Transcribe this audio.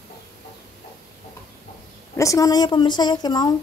Wis ngono ya, pemirsa ya, ki mau.